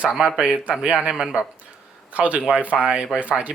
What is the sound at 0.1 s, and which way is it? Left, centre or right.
Speech, centre.